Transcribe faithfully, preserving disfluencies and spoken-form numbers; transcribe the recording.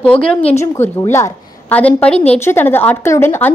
போகிறோம் என்றும் கூறியுள்ளார். அதன்படி நேற்று தனது ஆட்களுடன் அந்த